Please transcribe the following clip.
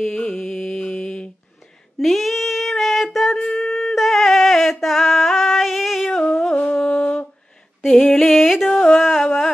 ನೀವೇ ತಂದೆ ತಾಯಿಯು ತಿಳಿದು.